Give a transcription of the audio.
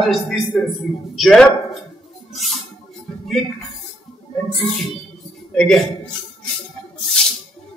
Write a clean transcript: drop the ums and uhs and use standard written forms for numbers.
Distance with jab, kick, and tsuki. Again.